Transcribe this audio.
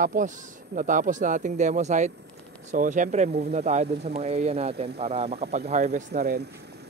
Natapos na ating demo site. So syempre move na tayo dun sa mga area natin para makapag-harvest na rin.